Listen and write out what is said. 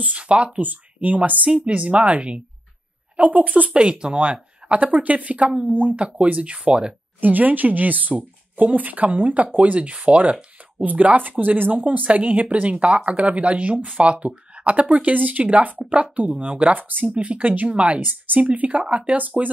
Fatos em uma simples imagem? É um pouco suspeito, não é? Até porque fica muita coisa de fora. E diante disso, como fica muita coisa de fora, os gráficos eles não conseguem representar a gravidade de um fato. Até porque existe gráfico para tudo, né? O gráfico simplifica demais, simplifica até as coisas.